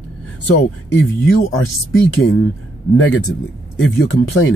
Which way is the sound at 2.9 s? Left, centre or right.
Left.